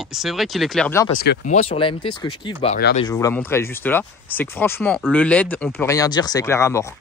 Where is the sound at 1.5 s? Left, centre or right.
Left.